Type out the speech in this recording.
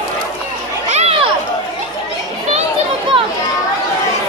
Ah!